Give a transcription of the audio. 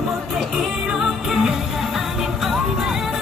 못해 이렇게 내가 아님.